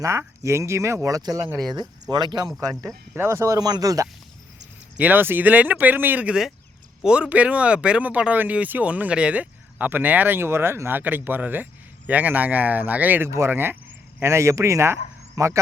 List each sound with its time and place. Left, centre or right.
0.0 s speech: right
1.5 s speech: right
3.2 s speech: right
3.6 s speech: right
4.9 s speech: right
14.2 s speech: right